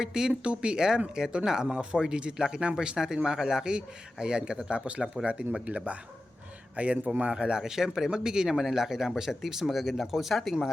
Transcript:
14, 2 p.m. Ito na ang mga 4-digit lucky numbers natin, mga kalaki. Ayan, katatapos lang po natin maglaba. Ayan po, mga kalaki. Siyempre, magbigay naman ng lucky numbers at tips sa magagandang code sa ating mga